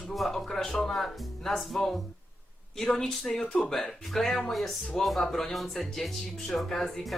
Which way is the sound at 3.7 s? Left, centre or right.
Centre.